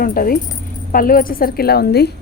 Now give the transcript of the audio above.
ఉంటుంది. పళ్ళు వచ్చేసరికి ఇలా ఉంది.